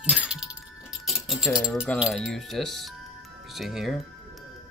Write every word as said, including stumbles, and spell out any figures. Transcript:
Okay, we're gonna use this. You see here.